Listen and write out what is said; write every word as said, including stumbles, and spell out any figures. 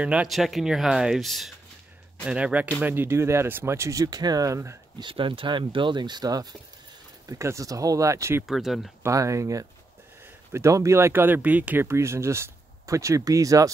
You're not checking your hives, and I recommend you do that as much as you can. You spend time building stuff because it's a whole lot cheaper than buying it. But don't be like other beekeepers and just put your bees out.